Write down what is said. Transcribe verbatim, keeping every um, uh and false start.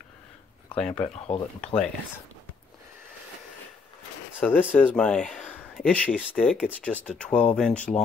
Clamp it and hold it in place. So this is my Ishi stick. It's just a twelve inch long.